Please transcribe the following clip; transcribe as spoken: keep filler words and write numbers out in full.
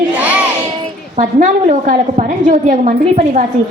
పద్నాలుగు లోకాలకు పరంజ్యోతి అగు మంద్వీప నివాసి.